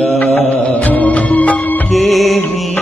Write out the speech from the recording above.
କେହି।